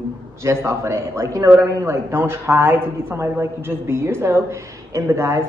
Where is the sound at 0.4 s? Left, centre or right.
Right.